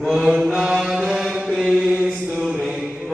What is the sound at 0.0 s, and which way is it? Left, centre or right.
Mantra, centre.